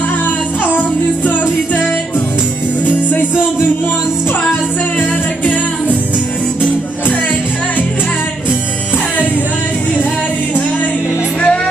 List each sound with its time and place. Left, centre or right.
0.7 s music: left
2.9 s music: left
5.4 s music: left
11.4 s music: centre